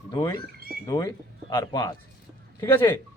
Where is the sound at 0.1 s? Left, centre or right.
Centre.